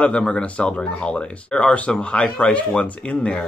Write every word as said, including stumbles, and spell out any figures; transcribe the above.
Of them are gonna sell during the holidays. There are some high-priced ones in there.